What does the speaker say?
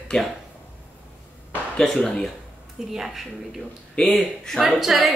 क्या क्या चुरा लिया? Reaction video. ए शाहरुख।